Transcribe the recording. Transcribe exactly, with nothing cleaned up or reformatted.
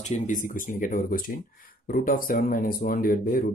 T N P S C question கேட்ட ஒரு question, root of seven minus one divide by root.